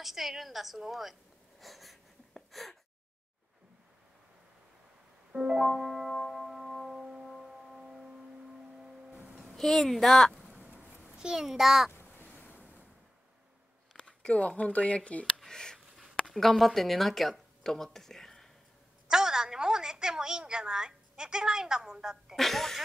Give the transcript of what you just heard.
人いるんだ、すごい。頻度。頻度。今日は本当にやき頑張って寝なきゃと思ってて。そうだね、もう寝てもいいんじゃない？寝てないんだもんだって。もう。